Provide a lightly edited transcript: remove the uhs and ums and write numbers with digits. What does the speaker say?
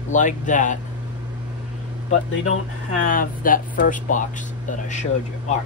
Like that. But they don't have that first box that I showed you.